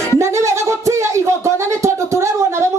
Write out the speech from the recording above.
Na nĩ wega gũtĩa igongona nĩ tondũ tũrerwo nawe.